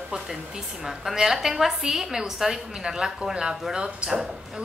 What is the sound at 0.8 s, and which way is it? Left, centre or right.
A woman's voice, centre.